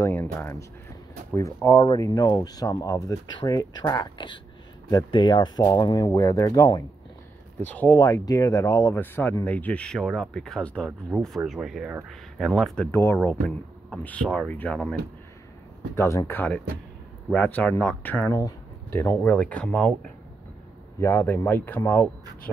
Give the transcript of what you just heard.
Times. We've already know some of the tracks that they are following and where they're going. This whole idea that all of a sudden they just showed up because the roofers were here and left the door open, I'm sorry, gentlemen, it doesn't cut it. Rats are nocturnal. They don't really come out. Yeah, they might come out.